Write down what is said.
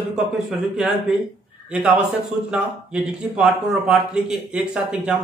सभी को आपके स्वर्ग चैनल पे एक आवश्यक सूचना, ये डिग्री पार्ट 1 और पार्ट 3 के एक साथ एग्जाम।